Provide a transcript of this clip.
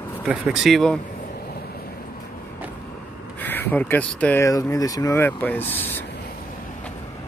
Reflexivo, porque este 2019 pues.